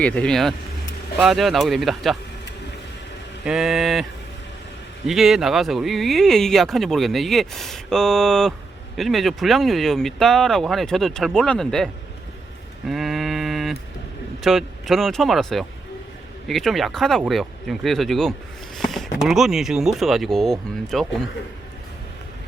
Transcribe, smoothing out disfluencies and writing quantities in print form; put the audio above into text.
되시면 빠져나오게 됩니다. 자, 이게 나가서 이게 약한지 모르겠네. 이게 요즘에 좀 불량률이 좀 있다라고 하네요. 저도 잘 몰랐는데, 저는 처음 알았어요. 이게 좀 약하다고 그래요. 지금 그래서 지금 물건이 지금 없어가지고 조금.